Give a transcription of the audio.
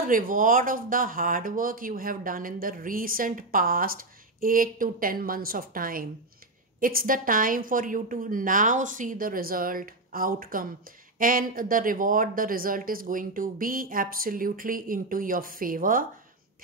Reward of the hard work you have done in the recent past 8 to 10 months of time. It's the time for you to now see the result, outcome, and the reward, the result is going to be absolutely into your favor.